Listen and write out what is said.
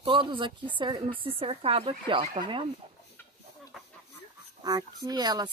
Todos aqui nesse cercado aqui, ó, tá vendo? Aqui elas.